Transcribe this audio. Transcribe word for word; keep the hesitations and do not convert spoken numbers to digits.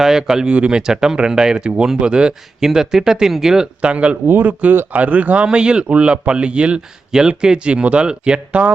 கல்வி உரிமை சட்டம் ரெண்டாயிரத்தி ஒன்பது. இந்த திட்டத்தின் கீழ் தங்கள் ஊருக்கு அருகாமையில் உள்ள பள்ளியில் எல்கேஜி முதல் எட்டாம்.